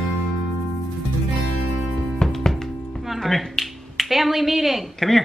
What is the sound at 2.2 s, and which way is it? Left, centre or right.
Music, centre.